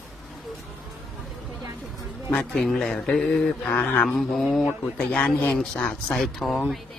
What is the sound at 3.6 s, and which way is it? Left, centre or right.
Mantra, left.